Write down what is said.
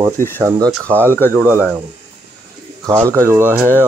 बहुत ही शानदार खाल का जोड़ा लाया हूँ, खाल का जोड़ा है।